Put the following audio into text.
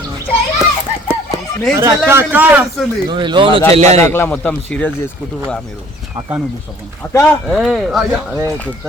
నేను చెల్లెని పిలిస్తే ఏడుస్తుంది. నువ్వు విలువ, నువ్వు చెల్లి అని. మజాక్లా మొత్తం సీరియస్ చేసుకుంటుర్రా మీరు. అక్క, నువ్వు చూస్తావు అక్క. అరే.